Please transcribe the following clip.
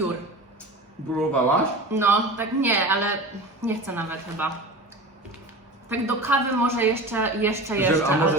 Próbowałaś? No, tak nie, ale nie chcę nawet chyba. Tak do kawy może jeszcze, jeszcze, jeszcze. A może